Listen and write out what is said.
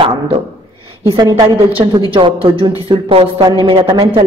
I sanitari del 118 giunti sul posto hanno immediatamente